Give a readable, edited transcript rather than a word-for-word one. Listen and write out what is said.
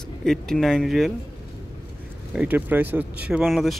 89 Real. এইটার price হচ্ছে বাংলাদেশ।